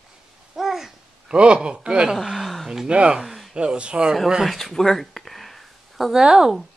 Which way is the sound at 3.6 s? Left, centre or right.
Centre.